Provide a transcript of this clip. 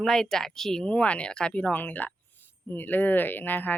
ไรจากขี้งัวเนี่ยค่ะพี่น้องนี่ล่ะ นี่เลยนะคะ